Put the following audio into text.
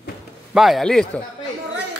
Vaya, listo.